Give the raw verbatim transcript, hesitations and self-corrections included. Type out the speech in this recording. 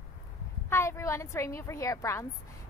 Hi everyone, it's Ramey over here at Brown's.